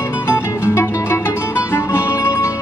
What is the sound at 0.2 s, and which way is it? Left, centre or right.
Music, left.